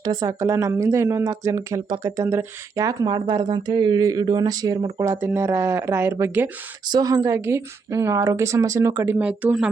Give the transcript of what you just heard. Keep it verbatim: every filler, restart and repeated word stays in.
ಸಾಕಲ್ಲ, ನಮ್ಮಿಂದ ಇನ್ನೊಂದು ನಾಲ್ಕು ಜನಕ್ಕೆ ಹೆಲ್ಪ್ ಆಕೈತೆ ಅಂದ್ರೆ ಯಾಕೆ ಮಾಡಬಾರ್ದು ಅಂತೇಳಿ ವಿಡಿಯೋನ ಶೇರ್ ಮಾಡ್ಕೊಳತ್ತೀನಿ ರಾಯರ ಬಗ್ಗೆ. ಸೊ ಹಾಗಾಗಿ ಆರೋಗ್ಯ ಸಮಸ್ಯೆನೂ ಕಡಿಮೆ ಆಯಿತು. ನಮ್ಮ.